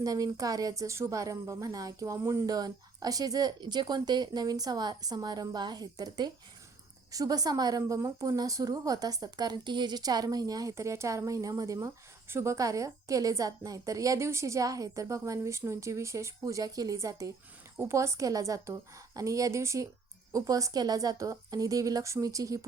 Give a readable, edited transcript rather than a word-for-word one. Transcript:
नवीन कार्याचं शुभारंभ म्हणा किंवा मुंडन असे जे जे कोणते नवीन समारंभ आहेत तर ते शुभ समारंभ मग पुन्हा सुरू होत असतात. कारण की हे जे 4 महिने आहे तर या 4 महिन्यामध्ये मग शुभ कार्य केले जात नाही. तर या दिवशी जे आहे तर भगवान विष्णूंची विशेष पूजा केली जाते, उपवास केला जातो आणि या दिवशी उपवास केला जातो आणि देवी लक्ष्मीचीही.